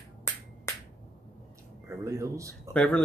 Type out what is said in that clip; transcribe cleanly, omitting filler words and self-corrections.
Beverly Hills. Beverly.